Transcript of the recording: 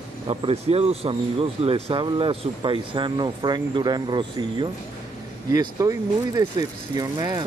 Apreciados amigos, les habla su paisano Frank Durán Rosillo y estoy muy decepcionado.